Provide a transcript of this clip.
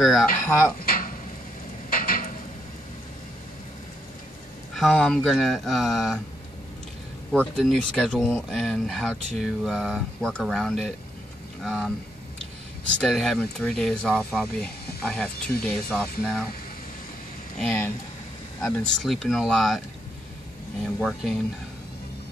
Figure out how I'm gonna work the new schedule and how to work around it. Instead of having 3 days off, I have 2 days off now. And I've been sleeping a lot and working.